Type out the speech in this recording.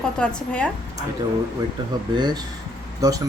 কত আছে ভাইয়া? এটা ওয়েটটা হবে 10।